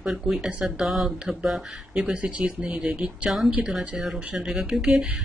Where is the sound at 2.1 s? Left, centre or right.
Right.